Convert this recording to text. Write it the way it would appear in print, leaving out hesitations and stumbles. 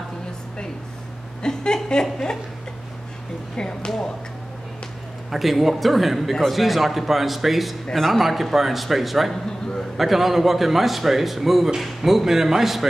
In your space. You can't walk. I can't walk through him because he's occupying space and I'm occupying space, right? Mm-hmm. Right. I can only walk in my space, movement in my space.